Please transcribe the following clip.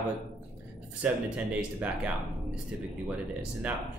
7 to 10 days to back out is typically what it is. And that